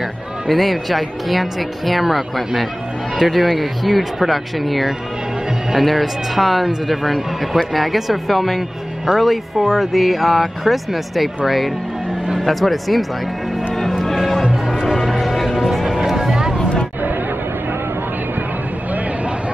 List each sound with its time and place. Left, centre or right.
0.5 s speech: centre
14.1 s music: centre